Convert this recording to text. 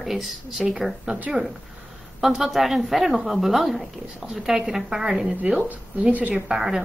Is zeker natuurlijk. Want wat daarin verder nog wel belangrijk is, als we kijken naar paarden in het wild, dus niet zozeer paarden.